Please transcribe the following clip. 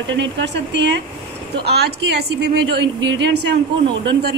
Alternate कर सकते हैं। तो आज की रेसिपी में जो इंग्रेडिएंट्स हैं उनको नोट डाउन कर।